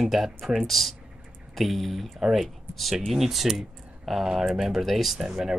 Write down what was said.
That prints the array. So you need to remember this, that whenever